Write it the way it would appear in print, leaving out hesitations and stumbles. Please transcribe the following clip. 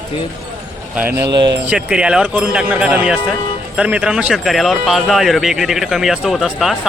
ते फायनल. शेतकरी आल्यावर करून टाकणार का कमी जास्त? तर मित्रांनो, शेतकरी आल्यावर 5-10 हजार रुपये इकडे तिकडे कमी जास्त होत असतात.